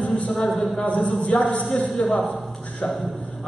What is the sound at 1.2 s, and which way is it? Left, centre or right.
Speech, left.